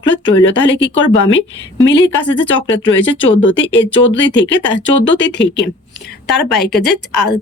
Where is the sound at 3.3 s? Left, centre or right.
Left.